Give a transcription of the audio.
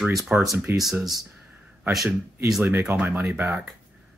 Parts and pieces, I should easily make all my money back.